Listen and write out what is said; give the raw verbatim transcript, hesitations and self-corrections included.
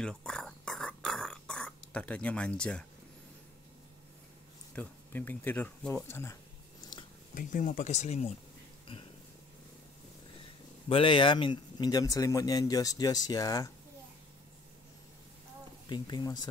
Loh, tandanya manja. Tuh, Ping Ping tidur, bawa sana. Ping Ping mau pakai selimut. Boleh ya minjam selimutnya Jos-Jos ya. Ping Ping mau.